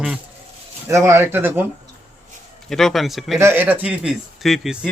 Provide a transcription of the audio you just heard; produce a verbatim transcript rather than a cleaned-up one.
হুম। দেখুন আরেকটা দেখুন। এটাও প্যান্ট সেট? এটা এটা three piece. Three piece.